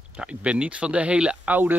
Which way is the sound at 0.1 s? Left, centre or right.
Centre.